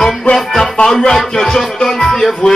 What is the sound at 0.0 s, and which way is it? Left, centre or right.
Music, centre.